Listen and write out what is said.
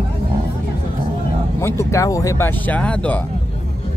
Muito carro rebaixado, ó.